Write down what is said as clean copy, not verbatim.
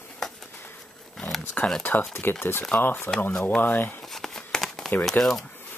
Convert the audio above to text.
And it's kind of tough to get this off. I don't know why. Here we go.